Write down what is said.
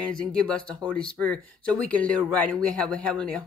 And give us the Holy Spirit so we can live right and we have a heavenly